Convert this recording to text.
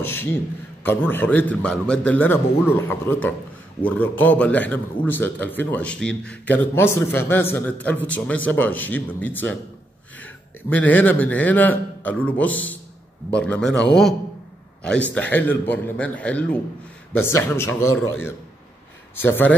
قانون حرية المعلومات ده اللي أنا بقوله لحضرتك، والرقابه اللي إحنا بنقوله سنة 2020 كانت مصر فاهماها سنة 1927 من 100 سنة. من هنا قالوا له بص، برلمان اهو، عايز تحل البرلمان حله، بس إحنا مش هنغير رأينا. سفرية.